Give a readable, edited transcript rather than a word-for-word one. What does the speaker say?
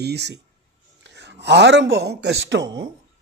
Easy. ஆரம்பம் கஷ்டம்.